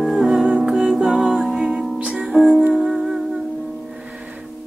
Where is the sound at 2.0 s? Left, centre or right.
Centre.